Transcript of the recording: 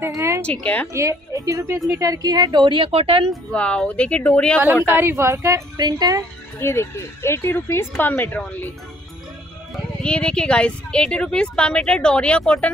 हैं। ठीक है। ये 80 रुपीज मीटर की है, डोरिया कॉटन। वाओ, देखिए डोरिया कलमकारी वर्क है, प्रिंट है। ये देखिए 80 रुपीज पर मीटर ओनली। ये देखिए guys 80 rupees per metre Doria cotton।